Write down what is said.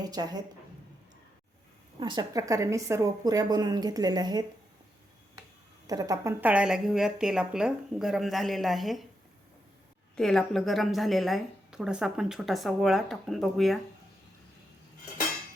घ्यायच्या आहेत. अशा प्रकारे मी सर्व पुऱ्या बनवून घेतलेल्या आहेत. तर आता आपण तळायला घेऊया. तेल आपलं गरम झालेलं आहे. तेल आपलं गरम झालेलं आहे. थोडासा आपण छोटासा गोळा टाकून बघूया.